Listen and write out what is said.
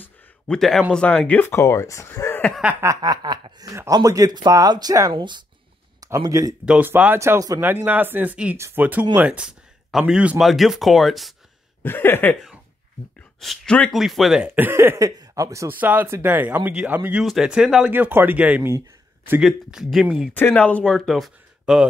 with the Amazon gift cards. I'm gonna get 5 channels. I'm gonna get those 5 channels for 99 cents each for 2 months. I'm gonna use my gift cards strictly for that. So shout out to Dane. I'm gonna use that $10 gift card he gave me to give me $10 worth of